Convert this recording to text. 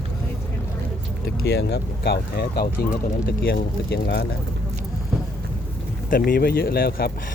ตะเกียงครับเก่าแท้เก่าจริงนะตัวนั้นตะเกียงร้านนะ แต่มีไว้เยอะแล้วครับ